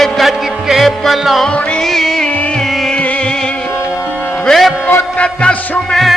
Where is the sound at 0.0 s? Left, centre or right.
Centre.